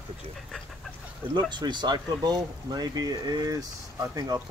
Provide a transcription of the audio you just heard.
It looks recyclable, maybe it is. I think I'll